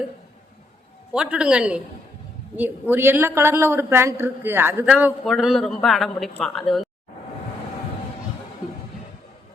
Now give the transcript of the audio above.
போட்டுடுங்க அண்ணி. ஒரு எல்லோ கலரில் ஒரு பேண்ட் இருக்குது, அதுதான் போடணும்னு ரொம்ப அடம் பிடிப்பான். அது வந்து.